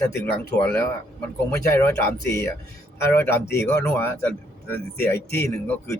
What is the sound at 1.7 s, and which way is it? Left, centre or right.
Speech, centre.